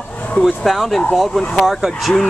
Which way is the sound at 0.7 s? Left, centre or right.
Centre.